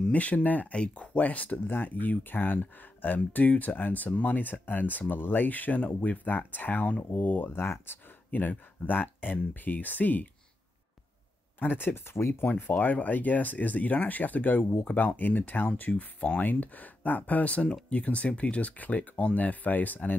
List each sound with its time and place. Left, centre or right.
0.1 s speech: left
11.6 s speech: left
12.4 s speech: left
14.9 s speech: left